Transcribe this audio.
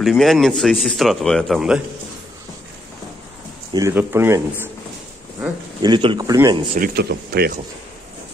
Племянница и сестра твоя там, да? Или только племянница? А? Или только племянница, или кто там приехал?